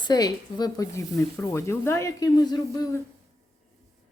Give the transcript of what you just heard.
Цей V-подібний проділ, да, який ми зробили.